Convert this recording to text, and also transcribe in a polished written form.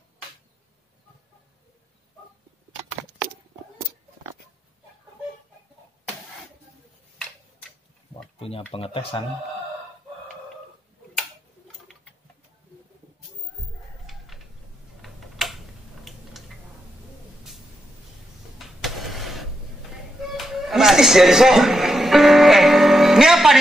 Waktunya pengetesan. Mistis ya, So. Ini apa nih?